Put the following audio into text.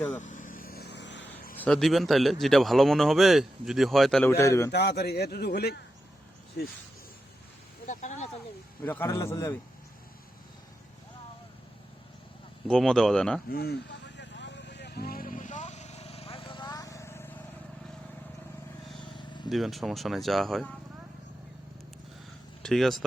Sir দিবেন তাইলে, যেটা ভালো মনে হবে, যদি হয় তাহলে ওইটাই দিবেন। তাড়াতাড়ি এতটুকু হলে শেষ। ওটা কাটালে চলে যাবে। ওটা কাটালে চলে যাবে। গমও দেওয়া যায় না? হুম। দিবেন, সমস্যা নেই, যা হয়। ঠিক আছে।